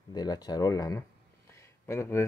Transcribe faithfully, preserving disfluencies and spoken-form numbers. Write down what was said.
de la charola, ¿no? Bueno, pues.